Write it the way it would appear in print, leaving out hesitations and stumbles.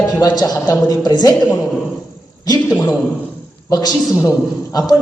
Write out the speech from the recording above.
भिवाच्या हातामध्ये प्रेझेंट म्हणून, गिफ्ट म्हणून, बक्षीस म्हणून आपण.